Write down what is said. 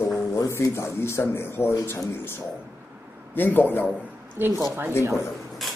嗰啲 theatre 醫生嚟開診療所。英國有，英國反而有。英國有。